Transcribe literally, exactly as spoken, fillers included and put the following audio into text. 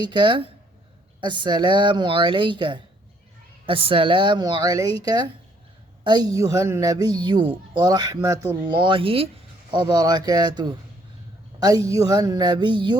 আসসালামু আলাইকা, আসসালামু আলাইকা আইয়ুহান নাবিয়্যু ওয়া রাহমাতুল্লাহি ওয়া বারাকাতুহু, আইয়ুহান নাবিয়্যু।